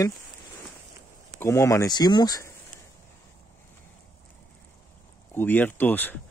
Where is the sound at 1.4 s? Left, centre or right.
Centre.